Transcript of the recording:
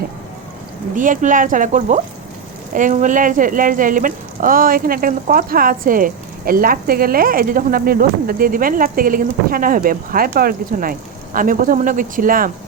দিয়ে একটু লাড়াচাড়া করবো, এরকম করে লাড়ে চাড়ে নেবেন। ও এখানে একটা কিন্তু কথা আছে, লাড়তে গেলে এই যে যখন আপনি রসুনটা দিয়ে দিবেন, লাড়তে গেলে কিন্তু ফেনা হবে, ভয় পাওয়ার কিছু নাই। আমি প্রথম মনে করছিলাম।